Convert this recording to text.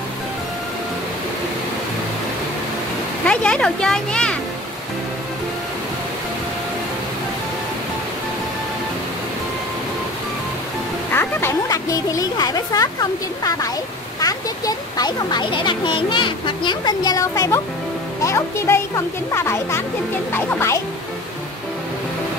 Thế giới đồ chơi nha. Đó, các bạn muốn đặt gì thì liên hệ với shop 0937 899 707 để đặt hàng nha, hoặc nhắn tin Zalo Facebook Bé Út Chibi 0937 899 707.